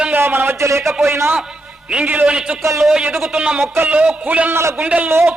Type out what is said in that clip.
మన మధ్య లేకపోయినా నింగిలోని చుక్కల్లో, ఎదుగుతున్న మొక్కల్లో, కూలన్నల గుండెల్లో